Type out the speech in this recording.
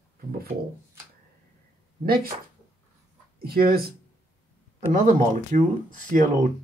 From before. Next, here's another molecule, ClO2.